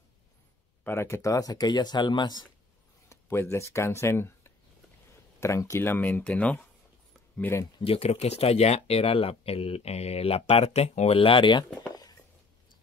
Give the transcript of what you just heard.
Para que todas aquellas almas pues descansen tranquilamente, ¿no? Miren, yo creo que esta ya era la parte o el área.